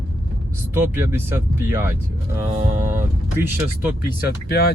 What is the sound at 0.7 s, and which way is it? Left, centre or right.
Speech, centre.